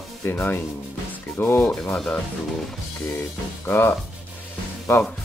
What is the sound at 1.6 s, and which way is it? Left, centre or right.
Speech, centre.